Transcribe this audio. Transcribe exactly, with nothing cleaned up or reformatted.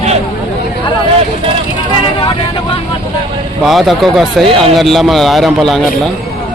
బాగా తక్కువకి వస్తాయి అంగట్ల, మన రాయరంపల్లి అంగట్ల.